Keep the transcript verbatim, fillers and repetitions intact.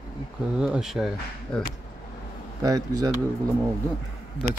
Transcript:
Yukarı aşağıya. Evet. Gayet güzel bir uygulama oldu.